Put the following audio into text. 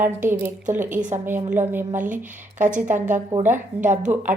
అలాంటి వ్యక్తులు ఈ సమయంలో మిమ్మల్ని ఖచ్చితంగా కూడా డబ్బు.